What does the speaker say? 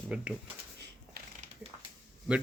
Bedroom.